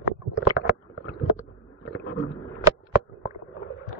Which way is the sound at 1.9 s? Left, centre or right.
Left.